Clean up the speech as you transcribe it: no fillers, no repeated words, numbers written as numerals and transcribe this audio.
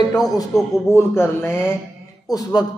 उसको कबूल कर लें, उस वक्त।